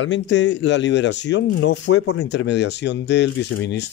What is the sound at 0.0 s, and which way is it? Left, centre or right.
Speech, left.